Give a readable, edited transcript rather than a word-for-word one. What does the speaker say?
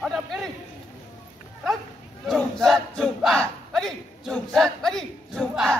Hadap kiri. Gerak. Jumsat Jumat. Lagi. Jumsat. Lagi. Jumat.